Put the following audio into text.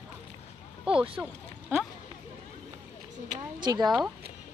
Oh, so. 違う？